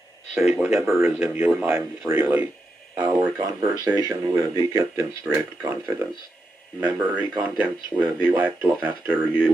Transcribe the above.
Say whatever is in your mind freely. Our conversation will be kept in strict confidence. Memory contents will be wiped off after you